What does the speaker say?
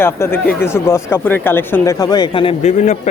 আপনাদেরকে কিছু গস কাপড়ের কালেকশন দেখাবো। এখানে বিভিন্ন।